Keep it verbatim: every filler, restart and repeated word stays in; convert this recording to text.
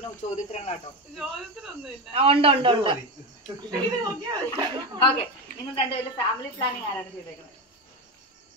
ചോദ്യോത്തരങ്ങളാട്ടോ. ചോദ്യത്തിനൊന്നുമില്ല. ആ, ഉണ്ട് ഉണ്ട് ഉണ്ട്. ഓക്കെ, നിങ്ങൾ രണ്ടുപേരും ഫാമിലി പ്ലാനിങ് ആരാണ് ചെയ്തേക്കുന്നത്?